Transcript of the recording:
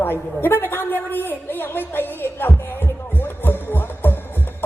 อะไรเลย ยังไม่ไปตามเรวดี แล้วยังไม่ตีอีกแล้วแกนี่ก็โอ้ยปวดหัว